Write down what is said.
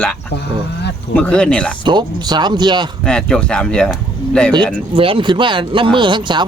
ละ ปาด เมื่อคืนนี่ล่ะ จกสามเทื่อ แม่จกสามเทื่อได้แหวน ติดแหวนขึ้นมานำมือทั้งสาม